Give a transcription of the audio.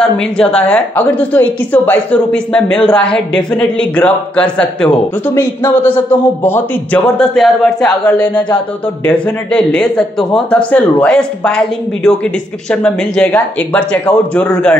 मिल जाता है। अगर दोस्तों 2100-2200 रुपीस में मिल रहा है, डेफिनेटली ग्रब कर सकते हो। दोस्तों मैं इतना बता सकता हूँ, बहुत ही जबरदस्त ईयरबड्स है, अगर लेना चाहते हो तो डेफिनेटली ले सकते हो। सबसे lowest bye link video के डिस्क्रिप्शन में मिल जाएगा, एक बार चेकआउट जरूर करना।